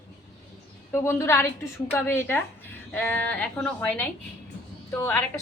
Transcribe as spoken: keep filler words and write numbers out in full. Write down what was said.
তো বন্ধুরা, আর একটু শুকাবে এটা, এখনো হয় নাই। তো আর একটা।